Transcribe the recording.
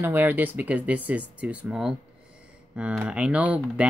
Wear this because this is too small. I know.